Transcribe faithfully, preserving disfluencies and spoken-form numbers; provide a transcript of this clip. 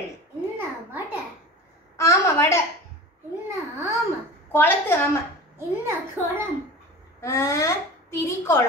என்ன வடை? ஆமா வடை. என்ன ஆமா? குளத்து ஆமா. என்ன குளம்? ஆ, திரிகோளம்.